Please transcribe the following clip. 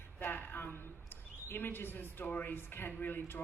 That images and stories can really draw.